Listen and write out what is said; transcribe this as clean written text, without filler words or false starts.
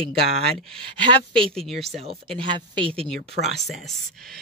In God, have faith in yourself, and have faith in your process.